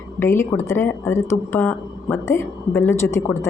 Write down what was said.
Daily ಕೊಡ್ತಾರೆ, ಆದರೆ ತುಪ್ಪ ಮತ್ತು ಬೆಲ್ಲದ ಜೊತೆ ಕೊಡ್ತಾರೆ.